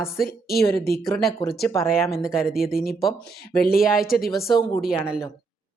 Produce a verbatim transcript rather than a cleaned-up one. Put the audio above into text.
ഈ ഒരു ദിക്റിനെ കുറിച്ച് പറയാമെന്ന് കരുതിയത്. ഇനിയിപ്പം വെള്ളിയാഴ്ച ദിവസവും കൂടിയാണല്ലോ.